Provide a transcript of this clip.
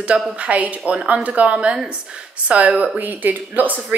A double page on undergarments. So we did lots of